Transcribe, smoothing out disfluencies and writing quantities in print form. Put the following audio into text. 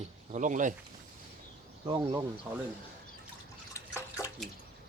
ก็ลงเลย ลงเขาเลย